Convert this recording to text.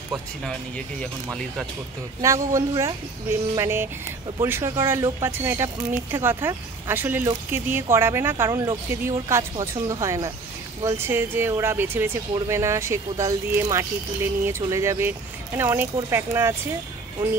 পাচ্ছি না, নিজেকেই এখন মালির কাজ করতে হচ্ছে। না গো বন্ধুরা, মানে পরিষ্কার করার লোক পাচ্ছে না, এটা মিথ্যে কথা। আসলে লোককে দিয়ে করাবে না, কারণ লোককে দিয়ে ওর কাজ পছন্দ হয় না। বলছে যে ওরা বেছে বেছে করবে না, সে কোদাল দিয়ে মাটি তুলে নিয়ে চলে যাবে, মানে অনেক ওর প্যাকনা আছে, ও।